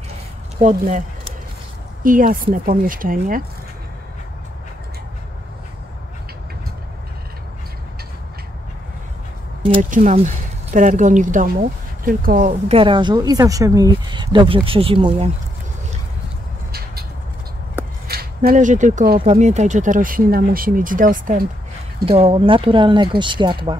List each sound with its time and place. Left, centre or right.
0.6 s speech: right
2.0 s speech: right
9.7 s a woman's voice: right
18.0 s speech: right
22.0 s a woman's voice: right